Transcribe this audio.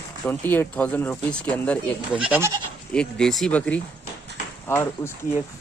28,000 rupees के अंदर एक बेंटम, एक देसी बकरी और उसकी एक।